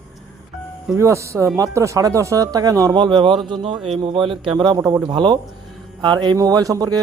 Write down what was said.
Viewers, মাত্র 10,500 টাকায় normal ব্যবহারের জন্য এই মোবাইলের ক্যামেরা মোটামুটি ভালো। আর এই মোবাইল সম্পর্কে।